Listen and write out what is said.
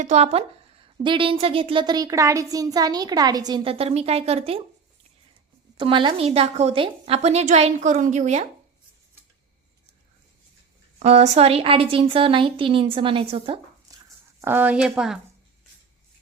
तो आपण 1.5 इंच घेतलं तर इकडं 2.5 इंच आणि इकडं 2.5 इंच. तर मी काय करते, तुम्हाला मी दाखवते. आपण हे जॉईन करून घेऊया. सॉरी, 2.5 इंच नाही, 3 इंच म्हणायचं होतं. हे पहा.